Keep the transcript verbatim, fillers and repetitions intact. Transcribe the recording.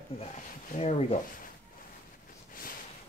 That. There we go.